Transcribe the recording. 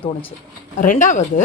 தோணுச்சு. ரெண்டாவது,